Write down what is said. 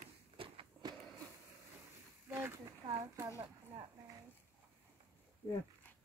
Loads of cows are looking at me. Yeah.